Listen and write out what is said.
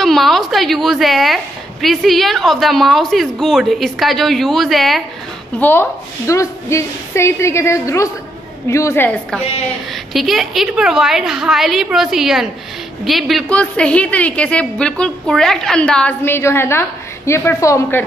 Mouse का use है, precision of the mouse is good. इसका जो यूज़ है वो दुरुस्त, सही तरीके से दुरुस्त यूज़ है इसका, ठीक है। It provide highly precision, ये बिल्कुल सही तरीके से, बिल्कुल करेक्ट अंदाज में जो है ना ये परफॉर्म करता।